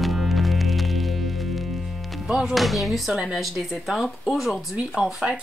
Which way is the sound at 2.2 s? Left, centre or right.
Centre.